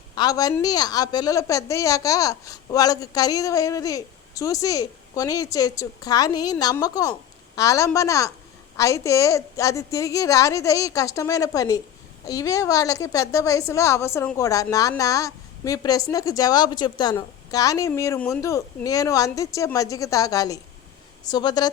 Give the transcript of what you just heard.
అవన్నీ ఆ పిల్లలు పెద్దయ్యాక వాళ్ళకి ఖరీదైనవి చూసి కొని ఇచ్చేయచ్చు. కానీ నమ్మకం, ఆలంబన అయితే అది తిరిగి రానిదై కష్టమైన పని. ఇవే వాళ్ళకి పెద్ద వయసులో అవసరం కూడా. నాన్న, మీ ప్రశ్నకు జవాబు చెప్తాను. కానీ మీరు ముందు నేను అందించే మజ్జిగ తాగాలి. సుభద్ర.